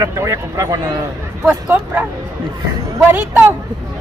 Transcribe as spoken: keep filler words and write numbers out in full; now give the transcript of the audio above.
Te voy a comprar, Juana. Pues compra. Güerito.